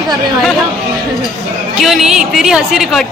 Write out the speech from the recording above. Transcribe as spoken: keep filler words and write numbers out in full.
कर रहे हैं भाई आप? क्यों नहीं, तेरी हंसी रिकॉर्ड।